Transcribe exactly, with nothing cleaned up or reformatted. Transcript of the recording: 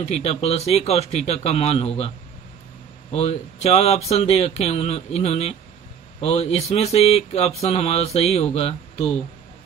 Theta plus a cos theta का मान होगा। और चार ऑप्शन दे रखे हैं इन्होंने और इसमें से एक ऑप्शन हमारा सही होगा। तो।